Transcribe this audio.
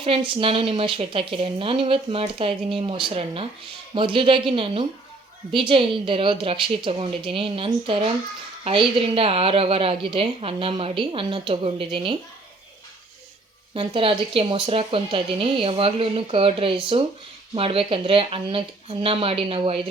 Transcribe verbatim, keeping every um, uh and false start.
Friends, ನಾನು ನಿಮ್ಮ ಶ್ವೇತಾ ಕಿರಣ್. ನಾನಿವತ್ತು ಮಾಡ್ತಾಯಿದ್ದೀನಿ ಮೊಸರನ್ನ. ಮೊದಲದಾಗಿ ನಾನು ಬೀಜ ಇಲ್ಲದಿರೋ ದ್ರಾಕ್ಷಿ ತೊಗೊಂಡಿದ್ದೀನಿ. ನಂತರ ಐದರಿಂದ ಆರು ಅವರ್ ಆಗಿದೆ ಅನ್ನ ಮಾಡಿ ಅನ್ನ ತೊಗೊಂಡಿದ್ದೀನಿ. ನಂತರ ಅದಕ್ಕೆ ಮೊಸರು ಹಾಕ್ಕೊತಾ ಇದ್ದೀನಿ. ಯಾವಾಗಲೂ ಕರ್ಡ್ ರೈಸು ಮಾಡಬೇಕಂದ್ರೆ ಅನ್ನ ಅನ್ನ ಮಾಡಿ ನಾವು ಐದು.